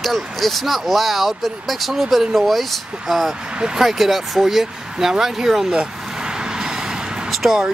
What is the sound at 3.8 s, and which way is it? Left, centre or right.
Speech, centre.